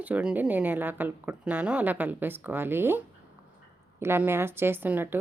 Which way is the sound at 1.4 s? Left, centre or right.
Centre.